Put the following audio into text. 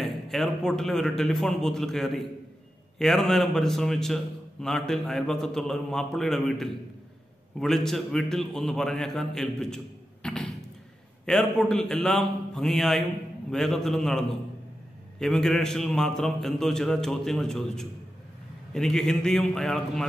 എയർപോർട്ടിലെ ഒരു ടെലിഫോൺ ബൂത്തിൽ കയറി ഏറെ നേരം പരിശ്രമിച്ച് നാട്ടിൽ അയൽപക്കത്തുള്ള ഒരു മാപ്പിളയുടെ വീട്ടിൽ വിളിച്ച് വീട്ടിൽ ഒന്ന് പറഞ്ഞേക്കാൻ ഏൽപ്പിച്ചു. എയർപോർട്ടിൽ എല്ലാം ഭംഗിയായും വേഗത്തിലും നടന്നു. എമിഗ്രേഷനിൽ മാത്രം എന്തോ ചില ചോദ്യങ്ങൾ ചോദിച്ചു. എനിക്ക് ഹിന്ദിയും അയാൾക്ക്